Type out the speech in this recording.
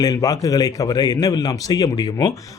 வாக்குகளை கவர என்னவெல்லாம் செய்ய முடியுமோ